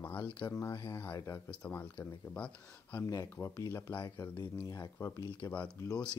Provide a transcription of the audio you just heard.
इस्तेमाल करना है। हाइड्रा को इस्तेमाल करने के बाद हमने एक्वा पील अप्लाई कर देनी है। एक्वा पील के बाद ग्लो।